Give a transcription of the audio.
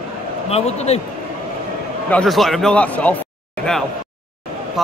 Why would they be? No, just letting them know that's all. Now.